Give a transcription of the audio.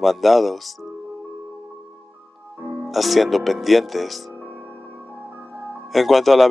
Mandados, haciendo pendientes. En cuanto a la